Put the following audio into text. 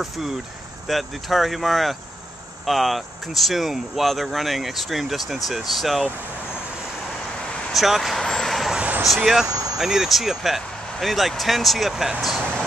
Food that the Tarahumara consume while they're running extreme distances. So, Chuck, chia, I need a chia pet. I need like 10 chia pets.